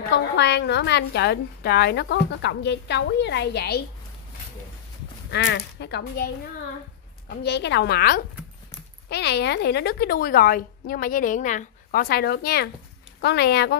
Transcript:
Con khoan nữa mấy anh, trời trời nó có cái cọng dây trói ở đây vậy. À, cái cọng dây nó, cọng dây cái đầu mở. Cái này thì nó đứt cái đuôi rồi, nhưng mà dây điện nè còn xài được nha. Con này con.